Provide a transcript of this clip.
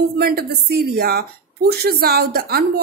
Movement of the cilia pushes out the unwanted